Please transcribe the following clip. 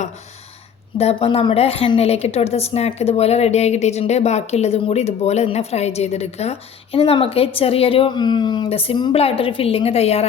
ഇതപ്പോൾ നമ്മുടെ എണ്ണയിലേക്ക് ഇട്ട് കൊടുത്ത സ്നാക്ക് ഇതുപോലെ റെഡിയായി കിട്ടിയിട്ടുണ്ട്. ബാക്കിയുള്ളതും കൂടി ഇതുപോലെ തന്നെ ഫ്രൈ ചെയ്തെടുക്കുക. ഇനി നമുക്ക് ചെറിയൊരു സിമ്പിളായിട്ടൊരു ഫില്ലിങ് തയ്യാറാക്കി.